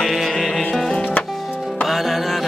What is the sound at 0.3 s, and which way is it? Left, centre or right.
Music, centre.